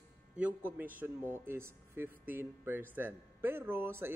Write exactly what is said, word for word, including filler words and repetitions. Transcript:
Yung commission mo is fifteen percent. Pero sa